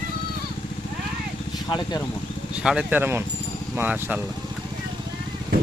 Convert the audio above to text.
13.5 মন। 13.5 মন, মাশাল্লাহ।